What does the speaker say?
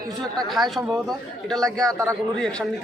কিছু একটা খায় সম্ভবত, এটা লাগিয়া তারা কোনো রিয়াকশন নিতে।